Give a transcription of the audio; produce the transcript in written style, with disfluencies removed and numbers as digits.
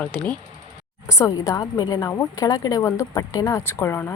So ಇದಾದಮೇಲೆ ನಾವು ಕೆಳಗಡೆ ಒಂದು ಪಟ್ಟೆನ ಹಚ್ಕೊಳ್ಳೋಣ.